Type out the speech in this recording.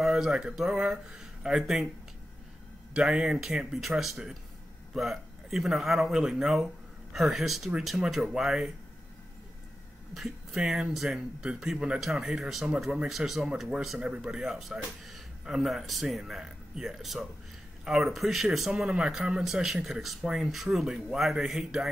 As I could throw her. I think Diane can't be trusted, but even though I don't really know her history too much or why fans and the people in that town hate her so much, what makes her so much worse than everybody else, I'm not seeing that yet. So I would appreciate if someone in my comment section could explain truly why they hate Diane.